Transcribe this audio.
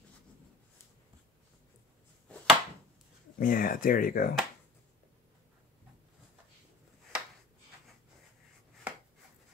Yeah, there you go.